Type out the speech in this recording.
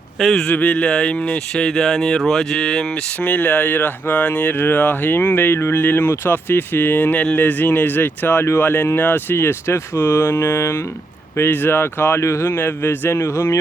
Euzubillahimineşşeytanirracim. Bismillahirrahmanirrahim. Veylül lil mutaffifin ellezine izektalu alennâsi yestefun ve izâ kâluhum ev vezenuhum.